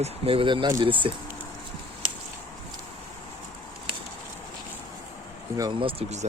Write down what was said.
Meyvelerinden birisi. İnanılmaz çok güzel.